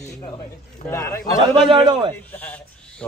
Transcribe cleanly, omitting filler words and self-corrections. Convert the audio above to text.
ચાલ બાજુ હેડો હવે.